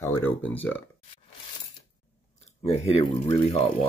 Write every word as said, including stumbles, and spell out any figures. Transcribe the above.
How it opens up. I'm gonna hit it with really hot water.